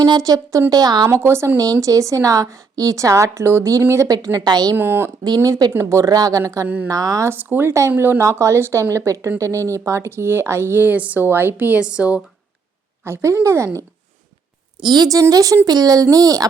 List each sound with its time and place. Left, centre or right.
0.0 s speech: right
0.7 s a woman's voice: right
1.0 s speech: right
1.5 s a woman's voice: right
4.1 s speech: right
4.4 s a woman's voice: right
4.8 s a woman's voice: right
6.1 s speech: right
7.3 s speech: right
7.7 s speech: right
8.2 s a woman's voice: right; by 12.2 s centre
13.1 s speech: right
14.8 s speech: right
15.6 s speech: right